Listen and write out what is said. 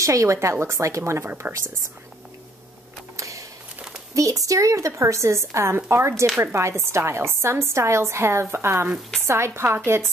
Show you what that looks like in one of our purses. The exterior of the purses are different by the styles. Some styles have side pockets.